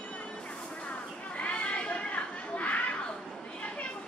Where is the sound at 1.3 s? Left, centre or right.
Left.